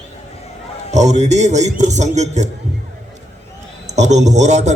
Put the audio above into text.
ಅವ್ರು ಇಡೀ ರೈತರ ಸಂಘಕ್ಕೆ ಅವರೊಂದು ಹೋರಾಟ.